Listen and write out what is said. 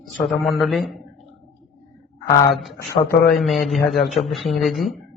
শ্রোতামণ্ডলী, আজ 17ই মে 2024 ইংরেজি।